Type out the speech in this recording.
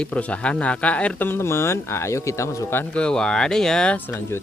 Perusahaan HKR teman-teman. Ayo kita masukkan ke wadah ya. Selanjutnya.